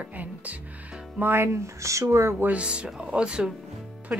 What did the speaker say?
And mine sure was also